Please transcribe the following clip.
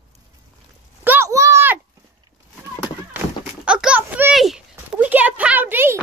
Got one! I got three! We get £1 each.